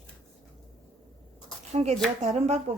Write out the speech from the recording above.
한 개 더 다른 방법.